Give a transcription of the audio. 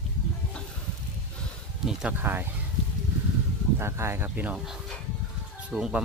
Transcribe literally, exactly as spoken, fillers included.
นี่ตะข่าย ตาข่ายครับพี่น้อง สูงประ